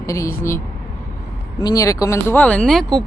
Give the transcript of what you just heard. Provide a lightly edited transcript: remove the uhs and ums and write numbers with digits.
Різні. Мені рекомендували не купувати.